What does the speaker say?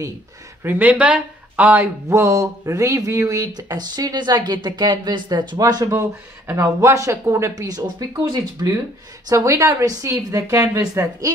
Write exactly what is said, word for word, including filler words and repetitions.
Remember, I will review it as soon as I get the canvas that's washable, and I'll wash a corner piece off because it's blue. So when I receive the canvas that is